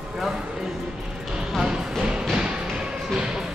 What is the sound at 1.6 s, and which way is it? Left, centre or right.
Basketball bounce, centre.